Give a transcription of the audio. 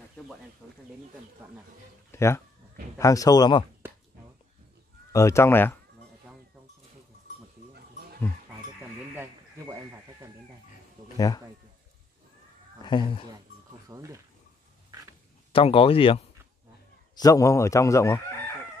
Trước bọn em xuống cho đến tầm đoạn này. Thế á? Hang sâu lắm không? Ở trong này á? Ở trong một tí. Ừ. Phải chắc tầm đến đây, chứ bọn em phải chắc tầm đến đây. Thế á? Không xuống được. Trong có cái gì không? Rộng không? Ở trong rộng không?